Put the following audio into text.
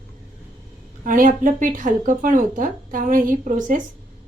आणि आपलं पीठ हलकं पण होतं, त्यामुळे ही प्रोसेस.